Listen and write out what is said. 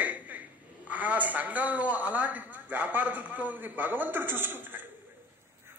ఆ సంఘంలో అలాంటి వ్యాపార దృక్పథం ఉంది, భగవంతుడు చూసుకుంటాడు.